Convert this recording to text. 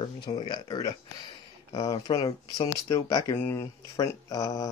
Something like that, Urda. Front of some still back and front.